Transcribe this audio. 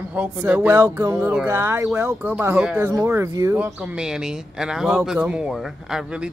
I'm hoping So welcome, little guy. Welcome. I hope there's more of you. Welcome, Manny. And I hope it's more. I really